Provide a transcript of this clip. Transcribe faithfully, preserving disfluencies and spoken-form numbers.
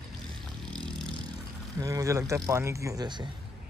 नहीं, मुझे लगता है पानी की वजह से।